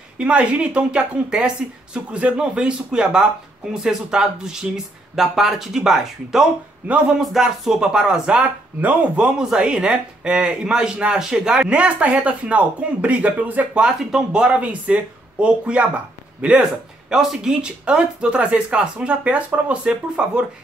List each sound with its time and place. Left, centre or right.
0.2 s speech: right; by 6.4 s centre
6.8 s speech: right
7.2 s speech: centre; by 13.8 s right
13.8 s speech: centre
17.1 s speech: centre
17.6 s speech: centre